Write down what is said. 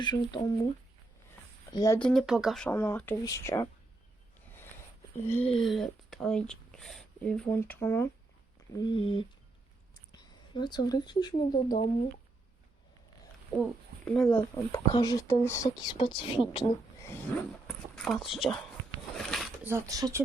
W domu. LEDy nie pogaszono oczywiście. LED dalej włączono. No co, wróciliśmy do domu. O, medal wam pokażę, ten jest taki specyficzny. Patrzcie. Za trzecim.